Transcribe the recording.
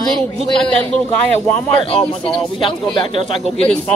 Look like that little guy at Walmart. Oh my God, we have to go back there so I go get his phone.